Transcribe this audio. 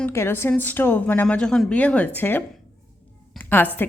Kerosene stove, মানে আমার যখন বিয়ে হয়েছে আজ থেকে।